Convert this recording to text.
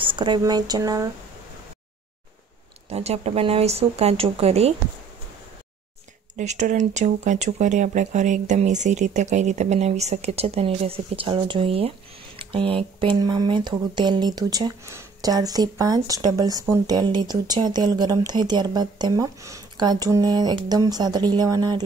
Subscribe my channel. તો આજે આપણે બનાવીશું કાજુ કરી. રેસ્ટોરન્ટ જેવું કાજુ કરી આપણે ઘરે એકદમ ઇઝી રીતે કઈ રીતે બનાવી શકીએ છીએ તેની રેસીપી ચાલો જોઈએ. અહીંયા એક પેનમાં મેં થોડું તેલ લીધું છે, 4થી 5 ટેબલ સ્પૂન તેલ લીધું છે. તેલ ગરમ થાય ત્યારબાદ તેમાં કાજુને એકદમ સાતડી લેવાના.